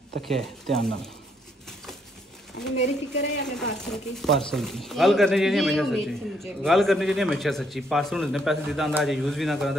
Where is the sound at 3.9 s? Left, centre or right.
Centre.